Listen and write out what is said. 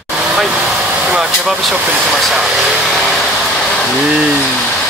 はい、今ケバブショップに来ました。